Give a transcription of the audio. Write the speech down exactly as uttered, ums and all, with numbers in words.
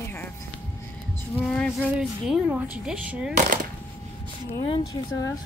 I have Super Mario Brothers Game and Watch Edition. And here's the last.